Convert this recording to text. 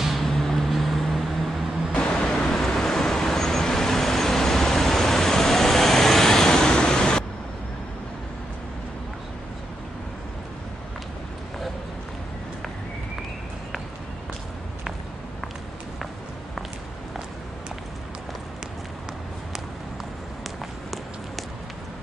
(no speech)